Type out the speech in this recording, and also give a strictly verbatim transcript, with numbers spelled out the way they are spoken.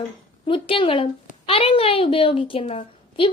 മുറ്റങ്ങളും അരങ്ങായി ഉപയോഗിക്കുന്ന.